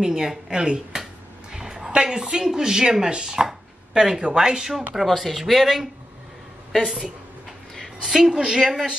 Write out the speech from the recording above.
Minha ali. Tenho 5 gemas. Esperem que eu baixo para vocês verem. Assim. 5 gemas.